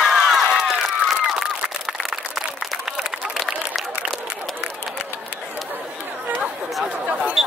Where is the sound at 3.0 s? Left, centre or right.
Centre.